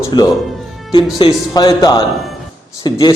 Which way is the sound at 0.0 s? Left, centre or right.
Centre.